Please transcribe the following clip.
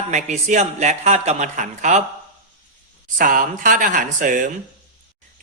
แมกนีเซียม และธาตุกำมะถันครับ 3. ธาตุอาหารเสริม